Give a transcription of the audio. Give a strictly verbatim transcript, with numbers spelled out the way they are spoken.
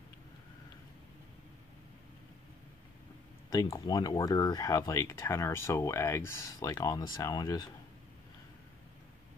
I think one order had like ten or so eggs like on the sandwiches.